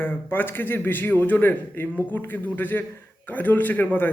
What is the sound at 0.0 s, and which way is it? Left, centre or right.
A man's voice, left.